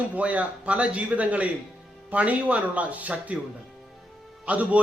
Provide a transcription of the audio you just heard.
പോയ പല ജീവിതങ്ങളെയും പണിയുവാനുള്ള ശക്തിയുണ്ട്. അതുപോലെ.